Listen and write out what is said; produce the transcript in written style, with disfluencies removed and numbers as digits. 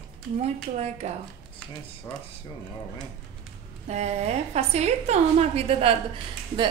Muito legal. Sensacional, hein? É, facilitando a vida.